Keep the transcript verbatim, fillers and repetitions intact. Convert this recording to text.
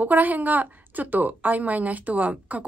ここら辺がちょっと曖昧な人は過去